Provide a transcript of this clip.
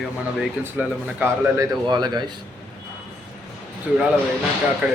మన వెహికల్స్లలో, మన కార్లలో అయితే పోవాలి గైస్. చూడాలి పోయినాక అక్కడ.